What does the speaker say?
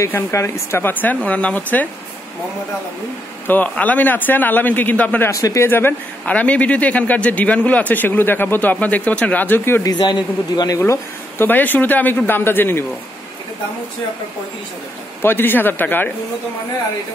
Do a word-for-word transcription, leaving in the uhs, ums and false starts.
এখানকার স্টাফ আছেন, ওনার নাম হচ্ছে মোহাম্মদ আলামিন। তো আলামিন আছেন, আলামিনকে কিন্তু আপনারা আসলে পেয়ে যাবেন। আর আমি এই ভিডিওতে এখানকার যে ডিভানগুলো আছে সেগুলো দেখাবো। তো আপনারা দেখতে পাচ্ছেন রাজকীয় ডিজাইনের কিন্তু ডিভান এগুলো। তো ভাইয়া শুরুতে আমি একটু দামটা জেনে নিব। এটার দাম হচ্ছে আপনার পঁয়ত্রিশ হাজার টাকা। পঁয়ত্রিশ হাজার টাকার উন্নত মানের। আর এটা।